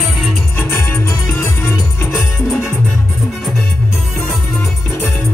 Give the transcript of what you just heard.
(no speech)